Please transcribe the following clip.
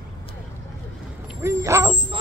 We outside.